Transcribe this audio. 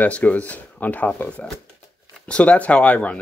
Vest goes on top of that. So that's how I run.